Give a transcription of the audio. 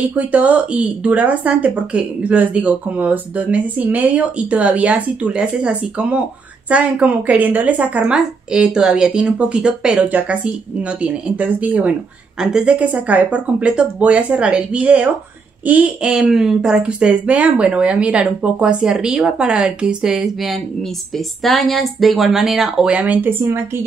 Y todo, y dura bastante porque los digo, como 2 meses y medio, y todavía si tú le haces así como, saben, como queriéndole sacar más, todavía tiene un poquito, pero ya casi no tiene. Entonces dije, bueno, antes de que se acabe por completo voy a cerrar el video y para que ustedes vean, bueno, voy a mirar un poco hacia arriba para ver que ustedes vean mis pestañas. De igual manera, obviamente sin maquillaje.